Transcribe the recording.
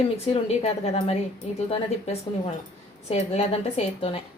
మిక్సీలు ఉండేవి కాదు కదా, మరి వీటితోనే తిప్పేసుకునే వాళ్ళం, లేదంటే చేతితోనే.